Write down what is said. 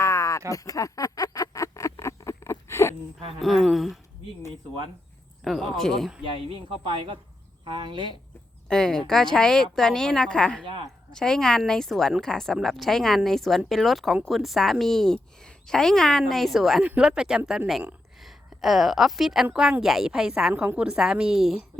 ท ครับ เป็นพาหนะ อืม วิ่งในสวน เออโอเค ก็เอารถใหญ่วิ่งเข้าไปก็ทางเละ เออ ก็ใช้ตัวนี้นะคะ เข้าไปยาก ใช้งานในสวนค่ะสำหรับใช้งานในสวนเป็นรถของคุณสามี ใช้งานในสวน รถประจำตำแหน่งออฟฟิศอันกว้างใหญ่ไพศาลของคุณสามี